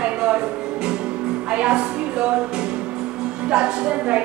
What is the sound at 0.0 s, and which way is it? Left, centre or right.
Music, centre.